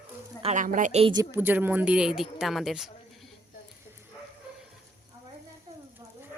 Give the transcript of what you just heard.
আর আমরা এই যে পুজোর মন্দির, এই দিকটা আমাদের।